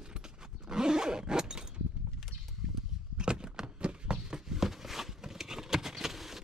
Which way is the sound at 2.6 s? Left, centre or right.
Centre.